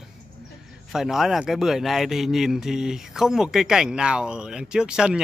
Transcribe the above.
Phải nói là cái bưởi này thì nhìn thì không một cây cảnh nào ở đằng trước sân nhà.